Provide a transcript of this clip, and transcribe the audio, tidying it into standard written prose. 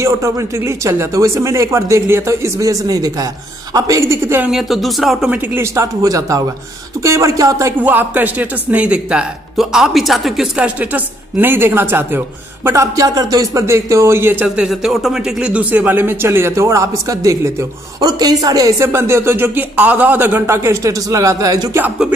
Automatically चल जाता है। वैसे मैंने एक बार देख लिया था, इस वजह से नहीं दिखाया। आप एक दिखते होंगे तो दूसरा ऑटोमेटिकली स्टार्ट हो जाता होगा। तो कई बार क्या होता है कि वो आपका स्टेटस नहीं देखता है, तो आप भी चाहते हो कि उसका स्टेटस नहीं देखना चाहते हो, बट आप क्या करते हो, इस पर देखते हो, ये चलते चलते ऑटोमेटिकली दूसरे वाले में चले जाते हो और आप इसका देख लेते हो। और कई सारे ऐसे बंदे होते हो जो कि आधा आधा घंटा के स्टेटस लगाता है, जो कि आपको।